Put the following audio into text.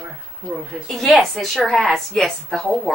World history. Yes, it sure has. Yes, the whole world.